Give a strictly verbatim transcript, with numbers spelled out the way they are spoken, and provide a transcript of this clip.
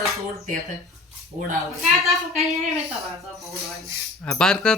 ओढते आता ओढावं. काय चाफा काही आहे बे तवा चाफा उडवायला. बाहेर.